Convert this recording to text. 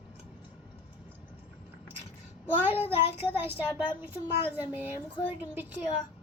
Bu arada arkadaşlar, ben bütün malzemelerimi koydum, bitiyor.